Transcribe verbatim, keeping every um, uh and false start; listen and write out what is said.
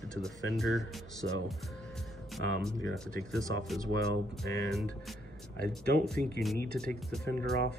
To the fender, so um, you're gonna have to take this off as well. And I don't think you need to take the fender off.